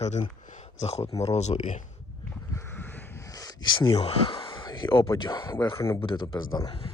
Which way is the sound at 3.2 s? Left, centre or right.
Left.